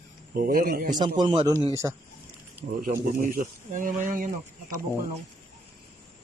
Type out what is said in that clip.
O kaya nga. Example mo doon yung isa. O, sample mo isa. Yan naman yung yun, oh. Nakabukol no.